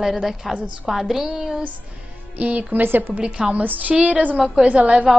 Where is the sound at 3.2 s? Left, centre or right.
Right.